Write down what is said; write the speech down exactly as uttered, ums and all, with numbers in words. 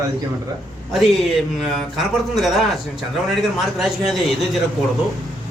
రాజకీయం అంటారా? అది మ్, కనపడుతుంది కదా, చంద్రబాబు నాయుడు గారి మార్కు రాజకీయం అదే, ఎదురు తిరగకూడదు.